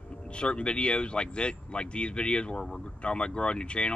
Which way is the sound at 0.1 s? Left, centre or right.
Left.